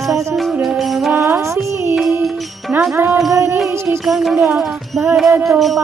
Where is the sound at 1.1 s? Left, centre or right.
Right.